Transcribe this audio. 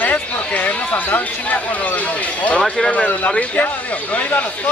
Es porque hemos andado en chinga con lo de los ¿Pero vas a ir al Corinthians? No he ido a los toros.